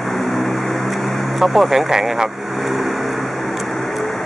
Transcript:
ข้าวโพดแข็งๆนะครับ